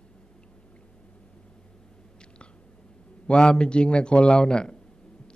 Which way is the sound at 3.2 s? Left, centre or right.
Left.